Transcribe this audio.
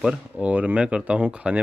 पर, और मैं करता हूँ खाने।